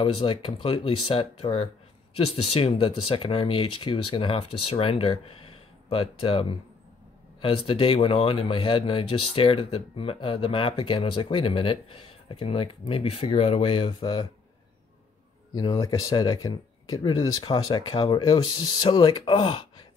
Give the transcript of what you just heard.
I was like completely set, or just assumed that the Second Army HQ was going to have to surrender. But as the day went on in my head, and I just stared at the map again, I was like, wait a minute, I can like maybe figure out a way of, you know, like I said, I can get rid of this Cossack cavalry. It was just so like, oh,